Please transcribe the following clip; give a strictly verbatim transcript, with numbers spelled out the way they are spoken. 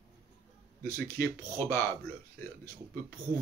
de ce qui est probable, c'est-à-dire de ce qu'on peut prouver.